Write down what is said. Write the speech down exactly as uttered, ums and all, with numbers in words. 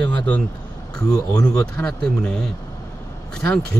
하던 그 어느 것 하나 때문에 그냥.